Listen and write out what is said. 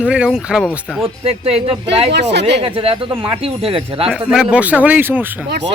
ধরে এরকম খারাপ অবস্থা। প্রত্যেক তো এই তো প্রায় তো হয়ে গেছে, এত তো মাটি উঠে গেছে রাস্তা। মানে বর্ষা হলেই সমস্যা।